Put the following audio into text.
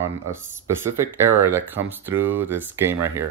On a specific error that comes through this game right here.